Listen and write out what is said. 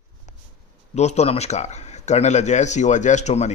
दोस्तों नमस्कार, colonel Ajay CEO Ajay Astro Money.